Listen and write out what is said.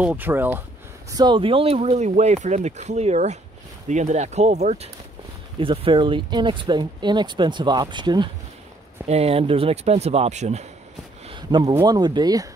Old trail. So the only really way for them to clear the end of that culvert is a fairly inexpensive option, and there's an expensive option. Number one would be